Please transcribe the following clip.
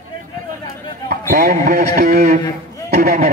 Point goes to Chidambaram.